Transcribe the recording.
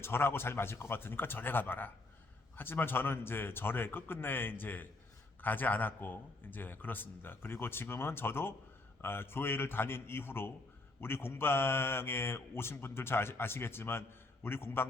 절하고 잘 맞을 것 같으니까 절에 가봐라. 하지만 저는 이제 절에 끝끝내 이제 가지 않았고 이제 그렇습니다. 그리고 지금은 저도 교회를 다닌 이후로 우리 공방에 오신 분들 잘 아시겠지만 우리 공방.